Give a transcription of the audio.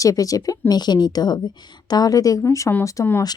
চেপে চেপে মেখে নিতে হবে। তাহলে দেখবেন সমস্ত মশলা।